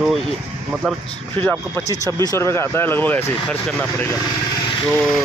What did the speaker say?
तो मतलब फिर आपको 2500-2600 रुपये का आता है लगभग, ऐसे ही खर्च करना पड़ेगा। तो।